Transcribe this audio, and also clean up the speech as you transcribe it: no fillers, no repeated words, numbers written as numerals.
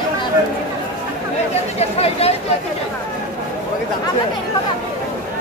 আমরা দেরি হবে।